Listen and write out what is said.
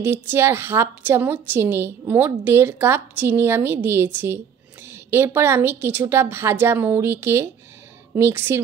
দিচ্ছি আর হাফ চামচ চিনি, মোট 1.5 কাপ চিনি আমি দিয়েছি। এরপর আমি কিছুটা ভাজা মৌরিকে মিক্সির